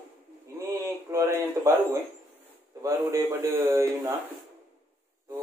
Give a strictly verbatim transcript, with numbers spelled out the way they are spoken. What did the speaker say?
Ini keluaran yang terbaru eh. Terbaru daripada Yuna. So